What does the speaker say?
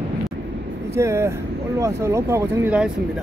이제 올라와서 로프하고 정리 다 했습니다.